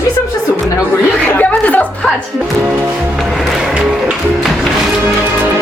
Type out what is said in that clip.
Drzwi są przesuwne ogólnie. Ja będę zaraz pchać.